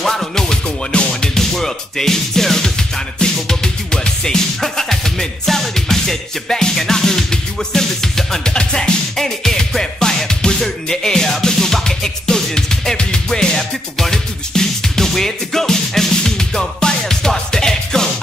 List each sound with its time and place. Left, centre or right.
0.0 s music: centre
8.5 s music: left
9.1 s music: centre